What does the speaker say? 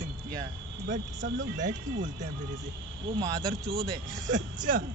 या। बट सब लोग बैठ क्यों बोलते हैं फिर इसे? वो मादर चोद है। अच्छा।